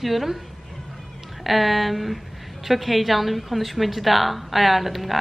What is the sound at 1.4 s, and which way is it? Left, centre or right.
A woman's voice, centre.